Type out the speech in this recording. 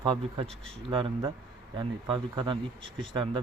Fabrika çıkışlarında, yani fabrikadan ilk çıkışlarında.